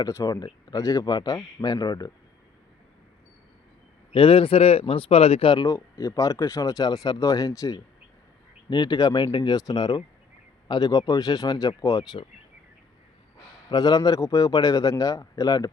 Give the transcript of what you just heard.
చూడండి, Rajakapeta main road. ఏదైనా సరే మున్సిపల్ అధికారులు ఈ పార్క్ విషయంలో చాలా శ్రద్ధ వహించి నీట్గా మెయింటైన్ చేస్తున్నారు. అది గొప్ప విశేషం అని చెప్పుకోవచ్చు. ప్రజలందరికీ ఉపయోగపడే విధంగా ఇలాంటి.